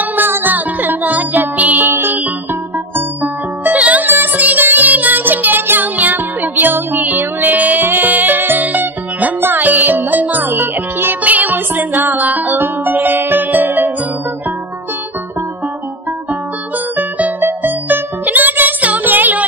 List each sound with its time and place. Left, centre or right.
0.0 s music: right
1.9 s music: right
11.2 s music: right
16.9 s music: right